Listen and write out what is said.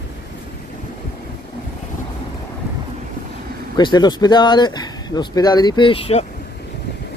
Questo è l'ospedale di Pescia.